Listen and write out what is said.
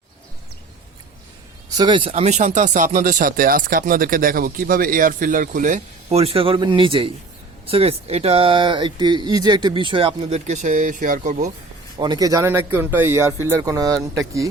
So guys, আমি শান্ত আছি আপনাদের সাথে। আজকে আপনাদেরকে দেখাবো কিভাবে এয়ার ফিল্টার খুলে পরিষ্কার করবেন নিজেই। সো গাইস, এটা একটি ইজি একটা বিষয় আপনাদেরকে শেয়ার করব। অনেকে জানে না কোনটা এয়ার ফিল্টার কোনটা কি।